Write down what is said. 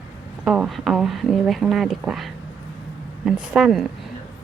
อ๋อเอานี่ไว้ข้างหน้าดีกว่า มันสั้น